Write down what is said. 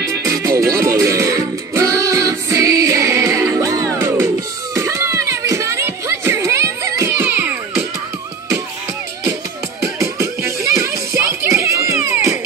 A wobbly. Whoopsie, yeah. Woo! Come on, everybody, put your hands in the air. Now shake your hair.